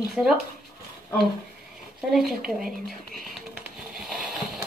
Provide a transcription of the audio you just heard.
Set up. Oh. So let's just get right into it.